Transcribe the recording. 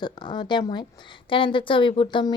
त्यामुळे. त्यानंतर चवीपुरतं मीठ.